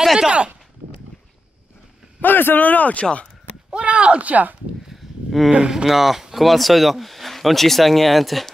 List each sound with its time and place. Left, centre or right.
0.0 s speech: centre
2.2 s speech: left
3.7 s speech: right
5.7 s speech: centre